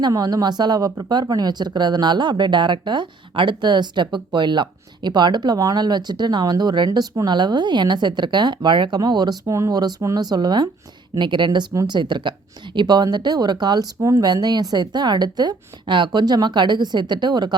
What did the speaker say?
நம்ம வந்து மசாலாவை ப்ரிப்பேர் பண்ணி வச்சுருக்கிறதுனால அப்படியே டேரெக்டாக அடுத்த ஸ்டெப்புக்கு போயிடலாம். இப்போ அடுப்பில் வாணல் வச்சுட்டு நான் வந்து ஒரு 2 ஸ்பூன் அளவு எண்ணெய் சேர்த்துருக்கேன். வழக்கமாக ஒரு ஸ்பூன் ஒரு ஸ்பூன்னு சொல்லுவேன், இன்றைக்கி 2 ஸ்பூன் சேர்த்துருக்கேன். இப்போ வந்துட்டு ஒரு 1/4 ஸ்பூன் வெந்தயம் சேர்த்து அடுத்து கொஞ்சமாக கடுகு சேர்த்துட்டு ஒரு